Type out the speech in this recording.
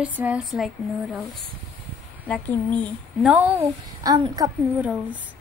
It smells like noodles. Lucky me. No! Cup noodles.